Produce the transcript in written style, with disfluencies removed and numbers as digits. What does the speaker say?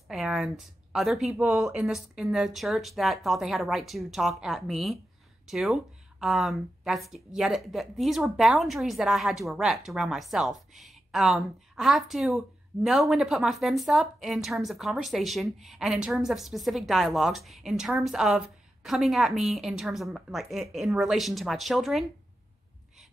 And other people in the church that thought they had a right to talk at me too. These were boundaries that I had to erect around myself. I have to know when to put my fence up in terms of conversation and in terms of specific dialogues, in terms of coming at me, in terms of like in relation to my children.